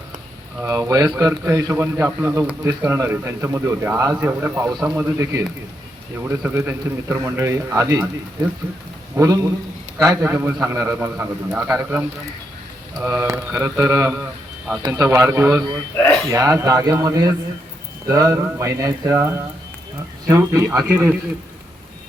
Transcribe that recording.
वयस्करच्या हिशोबाने जे आपल्याला उपदेश करणार आहे त्यांच्यामध्ये होते. आज एवढ्या पावसामध्ये देखील एवढे सगळे त्यांचे मित्रमंडळी आली, तेच बोलून काय त्याच्यामध्ये सांगणार आहे मला सांगा तुम्ही. हा कार्यक्रम खरं तर आज त्यांचा वाढदिवस या जागेमध्येच दर महिन्याच्या शेवटी अखेरीस.